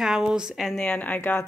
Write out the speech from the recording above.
Towels, and then I got